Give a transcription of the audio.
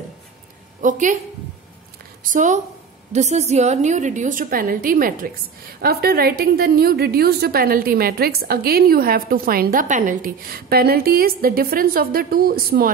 Okay, so this is your new reduced penalty matrix. After writing the new reduced penalty matrix, again you have to find the penalty. Penalty is the difference of the two small.